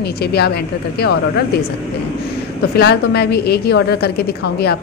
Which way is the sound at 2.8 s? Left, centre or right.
Left.